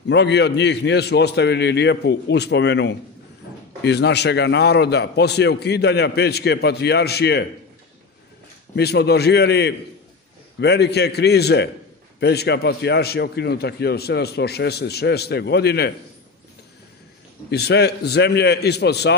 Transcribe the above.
Mnogi od njih nisu ostavili lijepu uspomenu iz našega naroda. Poslije ukidanja Pećke patrijaršije mi smo doživjeli velike krize. Pećka patrijaršija je ukinuta 1766. godine i sve zemlje ispod Save.